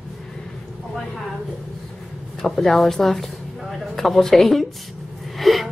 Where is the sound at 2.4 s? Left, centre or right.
Centre.